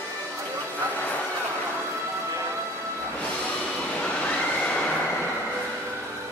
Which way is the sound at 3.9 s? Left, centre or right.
Centre.